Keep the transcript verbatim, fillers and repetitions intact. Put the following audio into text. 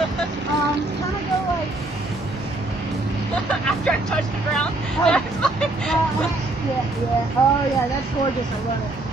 Um, kind of go like. After I touch the ground. Oh, uh, yeah, yeah. Oh, yeah, that's gorgeous. I love it.